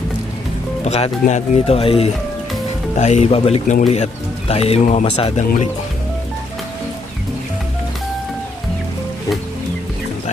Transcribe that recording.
Pagkahatid natin ito ay tayo babalik na muli at tayo ay mamasadang muli. Yan. Dito na tayo.